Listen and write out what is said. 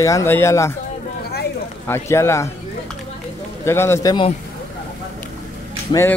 Llegando ahí a la... Aquí a la... Ya cuando estemos medio.